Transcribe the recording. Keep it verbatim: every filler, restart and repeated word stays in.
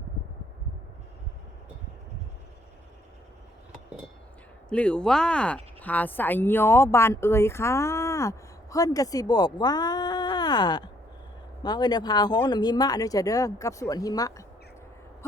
หรือว่าภาษาญ้อบ้านเอ่ยค่ะ เพิ่นก็สิบอกว่า มาเอ้ยนภาฮ้องน้ำหิมะเด้อจ้ะเด้อกับสวนหิมะ